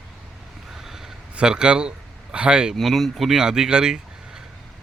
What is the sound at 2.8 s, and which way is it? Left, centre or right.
Speech, centre.